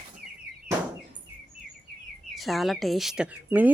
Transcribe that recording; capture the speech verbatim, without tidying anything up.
చాలా taste. Mini.